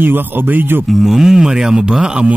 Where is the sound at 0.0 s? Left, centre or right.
Right.